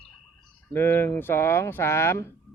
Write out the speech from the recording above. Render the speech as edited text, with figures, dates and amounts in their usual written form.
หนึ่ง สอง สาม